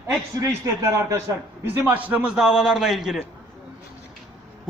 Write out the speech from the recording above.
Ek süre istediler arkadaşlar. Bizim açtığımız davalarla ilgili.